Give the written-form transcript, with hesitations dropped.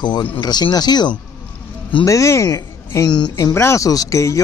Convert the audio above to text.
Como recién nacido, un bebé en brazos que yo.